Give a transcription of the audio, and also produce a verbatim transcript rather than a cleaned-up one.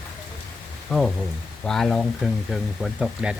โอ้โหฟ้าร้องครึงครึงฝนตกแดด